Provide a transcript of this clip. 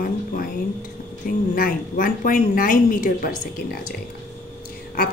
1.9 metre per second आ जाएगा।